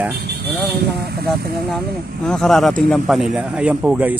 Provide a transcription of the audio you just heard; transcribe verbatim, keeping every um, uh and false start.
Wala, ngayon lang, kadating lang namin eh. Ah, kararating lang pa nila. Ayan po guys.